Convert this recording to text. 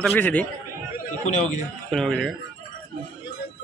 कशी ती? कोणी वगैरे. कोणी वगैरे का?